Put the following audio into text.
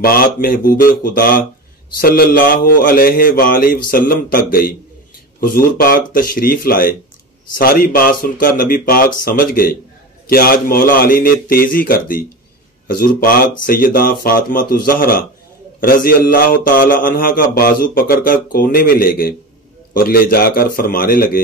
बात महबूब खुदा सल्लल्लाहु अलैहि वसल्लम तक गई। हुजूर पाक तशरीफ लाए। सारी बात सुनकर नबी पाक समझ गए कि आज मौला अली ने तेजी कर दी। हुजूर पाक सैयदा फातिमा ज़हरा रजी अल्लाह ताला अन्हा का बाजू पकड़कर कोने में ले गए और ले जाकर फरमाने लगे।